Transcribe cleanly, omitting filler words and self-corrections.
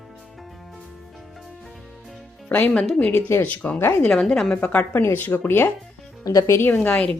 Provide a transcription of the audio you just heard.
Flame வந்து மீடியத்துலேயே வச்சுக்கோங்க. இதில் வந்து நம்ம இப்போ கட் பண்ணி வச்சுக்கக்கூடிய அந்த பெரிய வெங்காயம் இருக்கு.